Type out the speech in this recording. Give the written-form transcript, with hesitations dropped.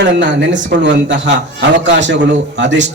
ನೆನೆಸಿಕೊಳ್ಳುವಂತಹ ಅವಕಾಶಗಳು ಅದೆಷ್ಟು.